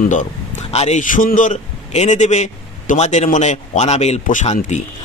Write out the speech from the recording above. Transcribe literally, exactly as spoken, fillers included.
আর এই সুন্দর এনে দেবে তোমাদের মনে অনাবিল প্রশান্তি।